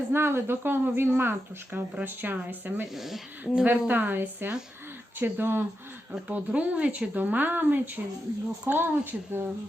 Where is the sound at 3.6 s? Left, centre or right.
Right.